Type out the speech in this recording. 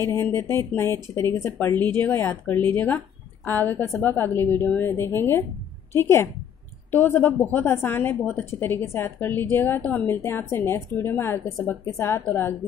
रहने देते हैं, इतना ही अच्छी तरीके से पढ़ लीजिएगा, याद कर लीजिएगा। आगे का सबक अगली वीडियो में देखेंगे, ठीक है। तो सबक बहुत आसान है, बहुत अच्छे तरीके से याद कर लीजिएगा। तो हम मिलते हैं आपसे नेक्स्ट वीडियो में आगे के सबक के साथ और आगे।